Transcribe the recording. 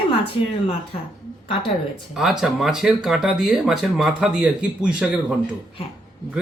মাছের মাথা কাটা রয়েছে। আচ্ছা, মাছের কাঁটা দিয়ে, মাছের মাথা দিয়ে আর কি পুঁই শাকের ঘন্ট। হ্যাঁ।